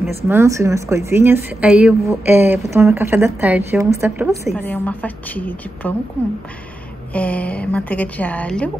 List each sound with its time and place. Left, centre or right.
0.0 s a woman's voice: centre
7.1 s speech: centre